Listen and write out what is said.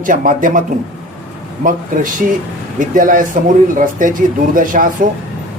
माध्यमातून मग कृषी विद्यालयासमोरील रस्त्याची दुर्दशा असो.